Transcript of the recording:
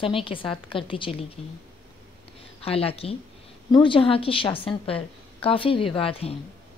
समय के साथ करती चली गई। हालांकि नूरजहां के शासन पर काफ़ी विवाद हैं।